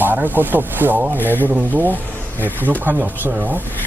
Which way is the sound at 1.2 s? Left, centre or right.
Left.